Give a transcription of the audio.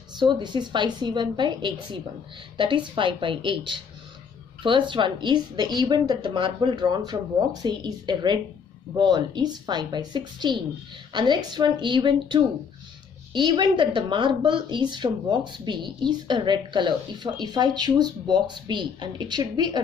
So this is 5C1 by 8C1, that is 5 by 8. First one is the event that the marble drawn from box A is a red ball is 5 by 16. And the next one, event 2. Event that the marble is from box B is a red color. If I choose box B, and it should be a